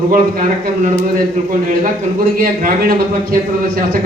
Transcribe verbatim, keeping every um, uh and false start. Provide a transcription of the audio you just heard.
ಗುರುಗಳದ ಕಾರ್ಯಕ್ರಮ ನಡೆದಿದೆ ಅಂತ ತಿಳ್ಕೊಂಡು ಹೇಳಿದ. ಕಲಬುರಗಿಯ ಗ್ರಾಮೀಣ ಮತಕ್ಷೇತ್ರದ ಶಾಸಕ.